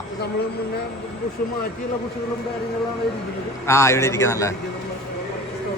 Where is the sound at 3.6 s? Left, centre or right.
Centre.